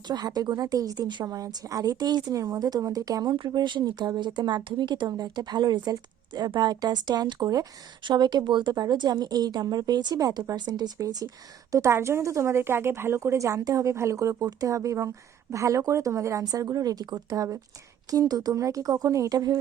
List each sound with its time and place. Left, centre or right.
0.1 s speech: right
1.2 s speech: right
2.3 s speech: right
8.1 s speech: right
10.9 s speech: right
11.7 s a woman's voice: right
16.4 s speech: right